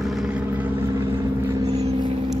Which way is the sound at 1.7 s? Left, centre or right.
Right.